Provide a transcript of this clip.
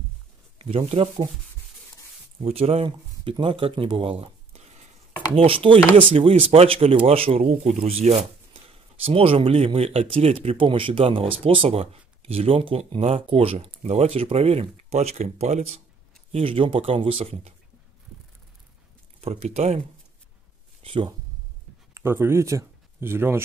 Берем тряпку, вытираем, пятна как не бывало. Но что, если вы испачкали вашу руку, друзья? Сможем ли мы оттереть при помощи данного способа зеленку на коже? Давайте же проверим. Пачкаем палец и ждем, пока он высохнет. Пропитаем. Все. Как вы видите, зеленочка.